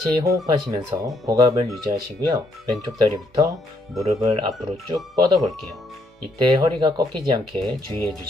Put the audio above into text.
호흡하시면서 복압을 유지하시고요. 왼쪽 다리부터 무릎을 앞으로 쭉 뻗어 볼게요. 이때 허리가 꺾이지 않게 주의해 주시고요.